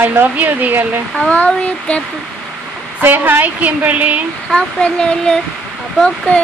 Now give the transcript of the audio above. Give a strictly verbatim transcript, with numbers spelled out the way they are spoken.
I love you, dígale. I love you. Say hi, Kimberly.